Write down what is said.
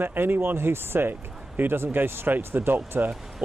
Anyone who's sick who doesn't go straight to the doctor.